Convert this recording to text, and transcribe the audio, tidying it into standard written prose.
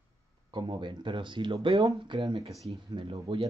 Como ven, pero si lo veo, créanme que sí, me lo voy a